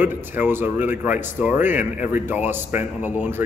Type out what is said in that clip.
It tells a really great story, and every dollar spent on the laundry